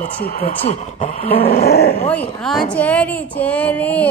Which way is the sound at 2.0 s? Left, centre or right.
Centre.